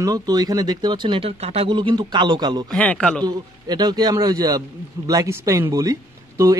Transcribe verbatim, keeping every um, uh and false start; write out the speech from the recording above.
তো এখানে দেখতে পাচ্ছেন এটার কাঁটাগুলো কিন্তু কালো কালো। হ্যাঁ, কালো। তো এটাকে আমরা ওই যে ব্ল্যাক স্পাইন বলি। তো।